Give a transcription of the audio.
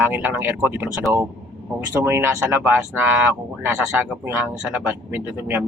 Hangin lang ng aircon dito lang sa loob. Kung gusto mo yung nasa labas, na kung nasasagap mo yung hangin sa labas, pindutin mo yan.